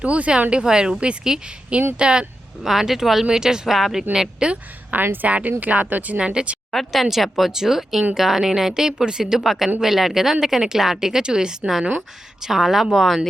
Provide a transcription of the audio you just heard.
275 రూపీస్కి ఇంత అంటే 12 meters fabric net and satin cloth వచ్చిందంటే వర్త్ అని చెప్పొచ్చు. ఇంకా నేనైతే ఇప్పుడు సిద్ధు పక్కనకి వెళ్ళాడు కదా, అందుకని క్లారిటీగా చూపిస్తున్నాను. చాలా బాగుంది.